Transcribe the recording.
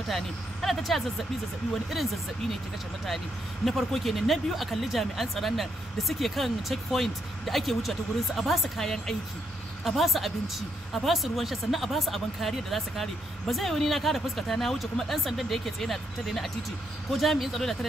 Mutane ana ta cewa zazzaɓi, zazzaɓi, wani irin zazzaɓi ne ke kashe mutane? Na farko kenan. Na biyu, a kalli jami'an tsaron nan da suke kan checkpoint da ake wuce ta gurin su, a ba su kayan aiki, a ba su abinci, a ba su ruwan sha, sannan a ba su abin kariya da za su kare. Ba zai wani na kare fuskata na wuce, kuma ɗan sandan da yake tsaye na ta ni a titi ko jami'in tsaro da tare.